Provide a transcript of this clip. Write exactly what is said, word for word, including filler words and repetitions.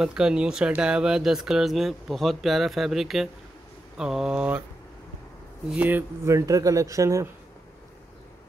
का new set आया हुआ है दस कलर्स में, बहुत प्यारा फैब्रिक है और ये विंटर कलेक्शन है।